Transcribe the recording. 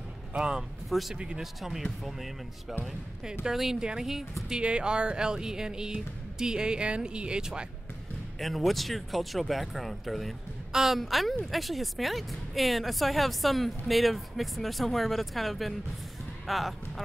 First, if you can just tell me your full name and spelling. Okay, Darlene Danehy. It's Darlene Danehy. And what's your cultural background, Darlene? I'm actually Hispanic, and so I have some native mixed in there somewhere, but it's kind of been, I